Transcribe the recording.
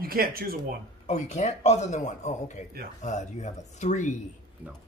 You can't choose a 1. Oh, you can't? Other than 1. Oh, okay. Yeah. Do you have a 3? No.